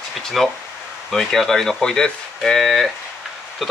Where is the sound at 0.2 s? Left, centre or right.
Centre.